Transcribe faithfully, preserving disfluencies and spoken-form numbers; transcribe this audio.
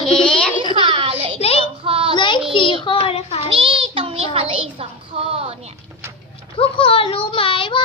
นี่ค่ะเหลืออีกสองข้อ เหลืออีกสี่ข้อนะคะ นี่ตรงนี้ค่ะเหลืออีกสองข้อเนี่ย ทุกคนรู้ไหมว่า